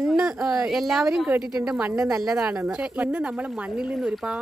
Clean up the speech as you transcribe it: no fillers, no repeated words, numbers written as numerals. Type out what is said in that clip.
മണ്ണ് എല്ലാവരും കേട്ടിട്ടുണ്ട് മണ്ണ് നല്ലതാണെന്ന്. പക്ഷേ ഇന്ന് നമ്മൾ മണ്ണിൽ നിന്ന് ഒരുപാട്